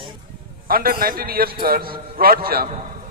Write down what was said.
Under 19 years girls broad jump.